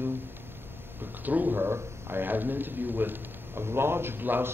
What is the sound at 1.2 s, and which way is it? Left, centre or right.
A man's voice, right.